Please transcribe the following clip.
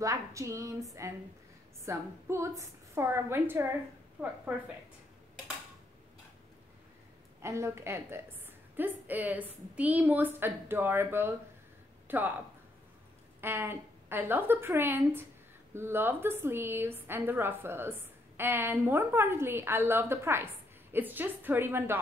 Black jeans and some boots for winter, perfect. And look at this. This is the most adorable top, and I love the print, love the sleeves and the ruffles, and more importantly, I love the price. It's just $31.